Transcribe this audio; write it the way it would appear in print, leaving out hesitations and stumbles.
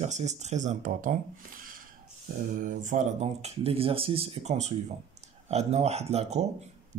Exercice très important. Voilà, donc l'exercice est comme suivant. عندنا واحد la courbe.